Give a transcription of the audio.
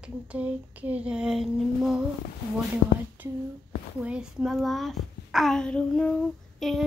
Can't take it anymore. What do I do with my life? I don't know.